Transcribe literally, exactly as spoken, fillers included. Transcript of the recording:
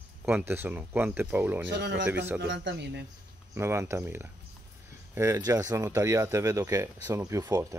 Quante sono? Quante Paulonie? Sono novanta, novantamila. novantamila. Eh, già sono tagliate, vedo che sono più forti.